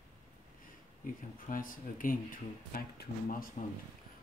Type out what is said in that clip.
You can press again to back to mouse mode.